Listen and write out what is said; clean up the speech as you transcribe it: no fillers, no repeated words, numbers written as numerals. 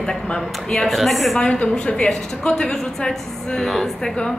Tak mam. Ja przy nagrywaniu to muszę, wiesz, jeszcze koty wyrzucać z tego.